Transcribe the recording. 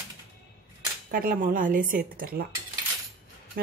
கடலை மாவுலாம் அதிலே சேர்த்துக்கிறலாம்.